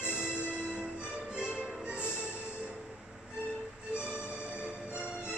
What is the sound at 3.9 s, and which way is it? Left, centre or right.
Music, right.